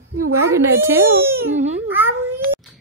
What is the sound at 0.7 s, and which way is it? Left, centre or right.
Speech, right.